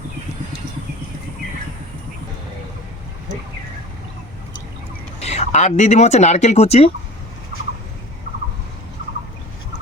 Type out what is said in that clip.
আর দিয়ে দিব হচ্ছে নারকেল কুচি।